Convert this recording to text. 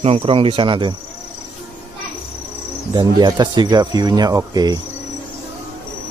Nongkrong di sana tuh. Dan di atas juga view-nya oke.